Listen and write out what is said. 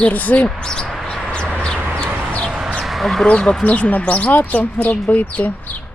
Іржи обробок нужно багато робити.